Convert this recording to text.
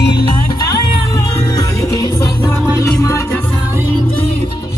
लाजायला. पालखी सजवली माझ्या साईंची.